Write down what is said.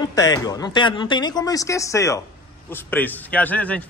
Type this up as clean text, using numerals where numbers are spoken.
Um térreo, ó. Não tem nem como eu esquecer, ó, os preços. Que às vezes a gente